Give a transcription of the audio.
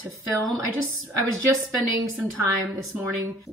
To film. I was just spending some time this morning.